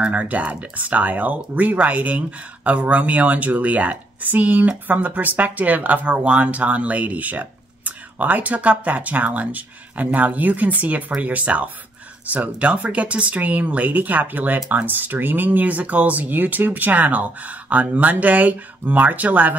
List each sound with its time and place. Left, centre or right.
0.0 s speech: right